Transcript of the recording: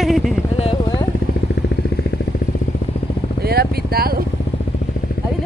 Se le fue. Le hubiera pitado. Ahí viene.